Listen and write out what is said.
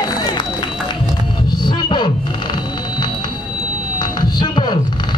Simple. Simple.